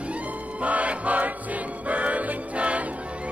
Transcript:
My heart's in Burlington.